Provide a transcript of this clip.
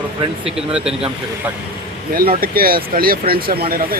Friends ಸಿಕ್ಕಿದ ಮೇಲೆ ತನಿಖಾಂಶ ಗೊತ್ತಾಗ್ತದೆ. ಮೇಲ್ನೋಟಕ್ಕೆ ಸ್ಥಳೀಯ ಫ್ರೆಂಡ್ಸೇ ಮಾಡಿರೋದು.